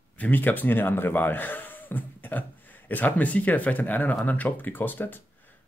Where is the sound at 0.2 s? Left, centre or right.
Left.